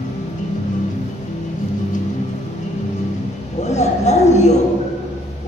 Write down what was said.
Hola, Claudio.